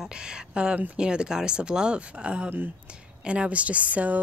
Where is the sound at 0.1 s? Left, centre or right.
Right.